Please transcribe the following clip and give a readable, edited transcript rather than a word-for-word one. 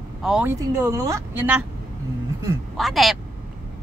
Ồ, như thiên đường luôn á, nhìn nè. Quá đẹp.